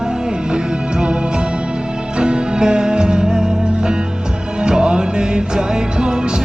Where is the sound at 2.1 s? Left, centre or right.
Right.